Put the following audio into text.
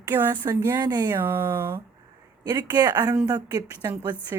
늦게 와서 미안해요. 이렇게 아름답게 피던 꽃을.